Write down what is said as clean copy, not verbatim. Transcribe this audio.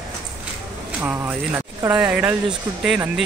ఇది ఇక్కడ ఐడల్ చూసుకుంటే నంది.